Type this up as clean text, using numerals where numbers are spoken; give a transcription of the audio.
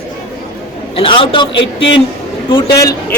And out of 18 total.